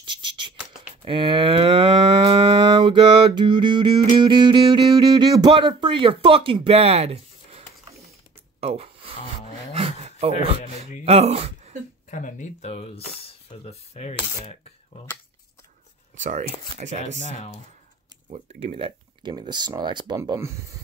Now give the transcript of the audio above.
And we got do do do do do do do do do Butterfree, you're fucking bad. Oh. Oh. Fairy energy. Oh. Kind of need those for the fairy deck. Well, sorry. I had to now. What? Give me that. Give me this Snorlax bum bum.